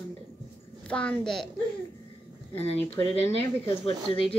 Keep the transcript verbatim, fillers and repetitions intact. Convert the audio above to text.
Fondant. And then you put it in there because what do they do?